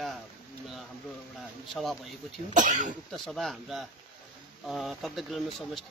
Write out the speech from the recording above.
हाम्रो एउटा सभा भएको थियो अनि उक्त सभा हाम्रा तकदाह ग्रामीण समष्टि।